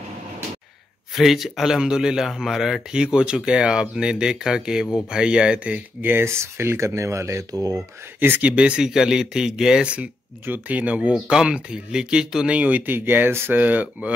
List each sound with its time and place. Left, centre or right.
1.1 s speech: centre
6.1 s speech: right
8.2 s speech: right
10.4 s speech: right
12.5 s speech: centre